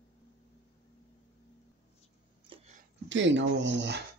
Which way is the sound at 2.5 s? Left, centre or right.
Right.